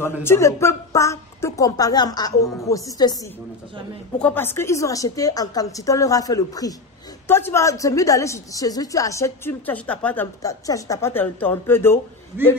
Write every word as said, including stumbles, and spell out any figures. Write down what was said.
Tu ne peux pas te comparer à, à, au grossiste-ci. Jamais. Pourquoi? Parce qu'ils ont acheté en quantité, on leur a fait le prix. Toi, tu vas, c'est mieux d'aller chez, chez eux, tu achètes, tu, tu achètes ta pâte, tu achètes ta pâte un, un peu d'eau. Oui,